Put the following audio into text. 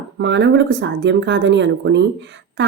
మానవులకు సాధ్యం కాదని అనుకుని.